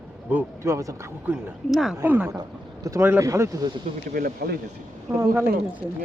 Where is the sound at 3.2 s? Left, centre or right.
Right.